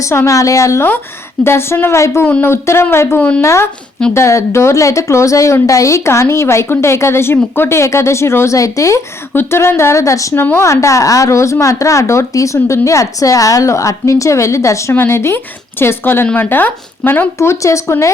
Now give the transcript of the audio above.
స్వామి ఆలయాల్లో దర్శనం వైపు ఉన్న ఉత్తరం వైపు ఉన్న డోర్లు అయితే క్లోజ్ అయి ఉంటాయి. కానీ ఈ వైకుంఠ ఏకాదశి, ముక్కోటి ఏకాదశి రోజు అయితే ఉత్తరం ద్వారా దర్శనము అంటే ఆ రోజు మాత్రం ఆ డోర్ తీసి ఉంటుంది. అట్నుంచే వెళ్ళి దర్శనం అనేది చేసుకోవాలన్నమాట. మనం పూజ చేసుకునే.